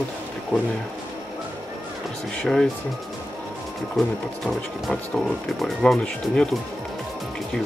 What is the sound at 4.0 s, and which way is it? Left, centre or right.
Speech, centre.